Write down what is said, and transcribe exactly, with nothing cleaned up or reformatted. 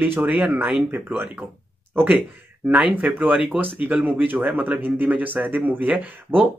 Release हो रही है नाइन फरवरी को। ओके, नाइन फरवरी को ईगल मूवी जो है, मतलब हिंदी में जो सहदेव मूवी है, वो।